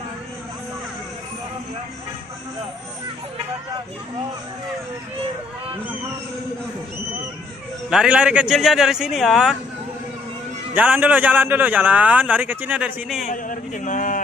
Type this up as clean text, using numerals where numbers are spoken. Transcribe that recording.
Lari-lari kecilnya dari sini ya. Jalan dulu, jalan dulu, jalan. Lari kecilnya dari sini.